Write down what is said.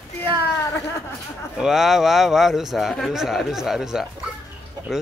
Tiar. Wah, wah, wah, rusak, rusak, rusak, rusak.